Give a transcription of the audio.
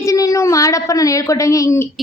ನೀನು ಮಾಡಪ್ಪ, ನಾನು ಹೇಳ್ಕೊಟ್ಟಂಗೆ ಹಿಂಗೆ.